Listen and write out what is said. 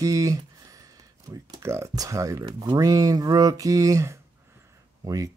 We got Tyler Green rookie. We